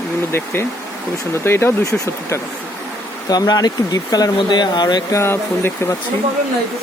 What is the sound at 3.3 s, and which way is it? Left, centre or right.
Speech, left.